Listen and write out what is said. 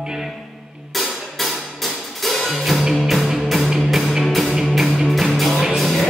(no speech)